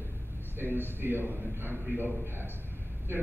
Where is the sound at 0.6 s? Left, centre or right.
Right.